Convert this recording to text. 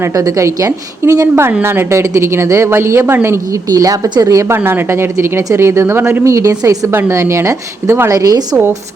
കേട്ടോ ഇത് കഴിക്കാൻ. ഇനി ഞാൻ ബണ്ണാണ് കേട്ടോ എടുത്തിരിക്കുന്നത്. വലിയ ബണ്ണ് എനിക്ക് കിട്ടിയില്ല, അപ്പോൾ ചെറിയ ബണ്ണാണ് കേട്ടോ ഞാൻ എടുത്തിരിക്കുന്നത്. ചെറിയതെന്ന് പറഞ്ഞാൽ ഒരു medium size bun തന്നെയാണ്. ഇത് വളരെ സോഫ്റ്റ്.